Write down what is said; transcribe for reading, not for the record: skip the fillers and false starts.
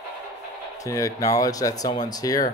Can you acknowledge that someone's here?